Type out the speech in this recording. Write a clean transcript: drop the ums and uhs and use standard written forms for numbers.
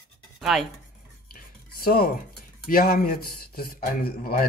3. So, wir haben jetzt das eine Weile.